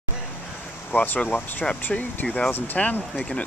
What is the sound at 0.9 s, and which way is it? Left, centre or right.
Speech, left.